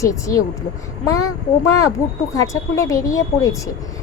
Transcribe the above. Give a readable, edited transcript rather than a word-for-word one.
চেঁচিয়ে উঠল, মা, ও মা, ভুট্টু খাঁচা খুলে বেরিয়ে পড়েছে।